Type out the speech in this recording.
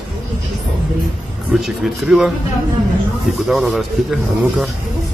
Ключик відкрила. І куди вона зараз піде? А ну-ка.